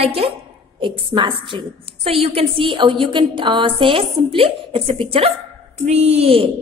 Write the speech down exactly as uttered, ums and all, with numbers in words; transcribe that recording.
Like a Xmas tree. So you can see, or you can uh, say simply it's a picture of tree.